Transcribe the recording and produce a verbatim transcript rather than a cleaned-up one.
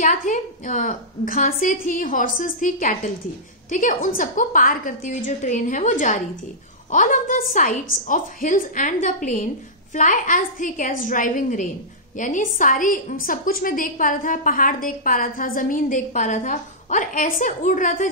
क्या थे, घासें थी, हॉर्सेस थी, कैटल थी, ठीक है, उन सबको पार करती हुई जो ट्रेन है वो जा रही थी। All of the sights of hills and the plain fly as thick as driving rain, यानी सारी सब कुछ मैं देख पा रहा था, पहाड़ देख पा रहा था, जमीन देख पा रहा था और ऐसे उड़ रहा था।